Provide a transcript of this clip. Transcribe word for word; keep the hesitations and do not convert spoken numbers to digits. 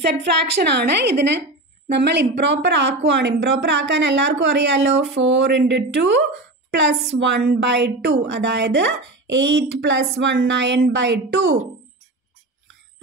Mixed fraction ആണ്. ഇതിന് നമ്മൾ ഇംപ്രോപ്പർ ആക്കുവാണ്. ഇംപ്രോപ്പർ ആക്കാൻ എല്ലാവർക്കും അറിയാലോ, four into two plus one by two, അതായത് eight plus one nine by two.